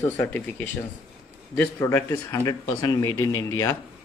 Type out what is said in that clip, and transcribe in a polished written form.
Certifications. This product is 100% made in India.